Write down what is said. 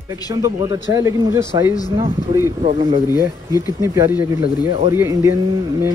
Collection तो बहुत अच्छा है, लेकिन मुझे साइज़ ना थोड़ी प्रॉब्लम लग रही है। ये कितनी प्यारी जैकेट लग रही है और ये इंडियन में।